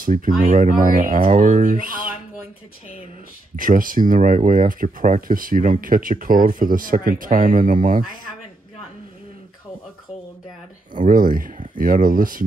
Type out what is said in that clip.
Sleeping the right amount of hours. How I'm going to change. Dressing the right way after practice so you don't catch a cold for the second time in a month. I haven't gotten even a cold, Dad. Really? You ought to listen.